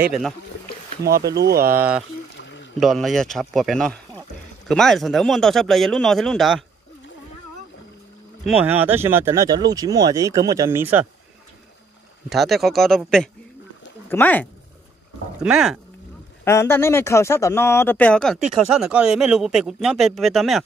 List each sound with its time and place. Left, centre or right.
1.3 s speech: right
1.7 s speech: centre
2.3 s rowboat: left
2.8 s speech: centre
8.5 s speech: centre
12.3 s speech: centre